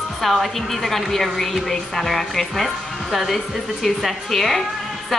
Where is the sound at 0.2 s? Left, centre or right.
Centre.